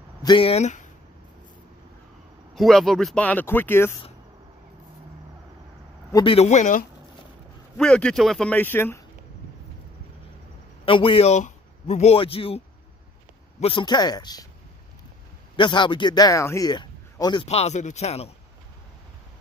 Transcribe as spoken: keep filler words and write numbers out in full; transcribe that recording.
Then, whoever responds the quickest will be the winner. We'll get your information and we'll reward you with some cash. That's how we get down here on this positive channel.